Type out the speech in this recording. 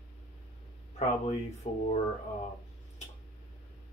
Probably for